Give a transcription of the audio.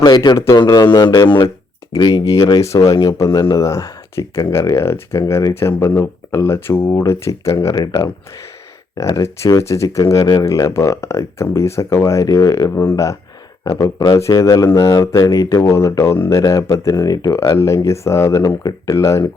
Plate എടുത്തുകൊണ്ട് വന്നാണ്ട് നമ്മൾ ഗീ റൈസ് വാങ്ങിയപ്പം തന്നെ ദാ ചിക്കൻ കറി. ചിക്കൻ കറി ചെമ്പന്ന് നല്ല ചൂട് ചിക്കൻ കറി ഇട്ടാ, അരച്ച് വെച്ച ചിക്കൻ കറി അറിയില്ല. അപ്പോൾ ചിക്കൻ പീസൊക്കെ വാരി ഇടണ്ട. അപ്പോൾ ഇപ്രാവശ്യം ഏതായാലും നേരത്തെ എണീറ്റ് പോന്നിട്ടോ, 1:30 ആയപ്പത്തിന് എണീറ്റു. അല്ലെങ്കിൽ സാധനം കിട്ടില്ല. എനിക്ക്.